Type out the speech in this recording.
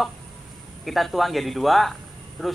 Kita tuang jadi dua, terus.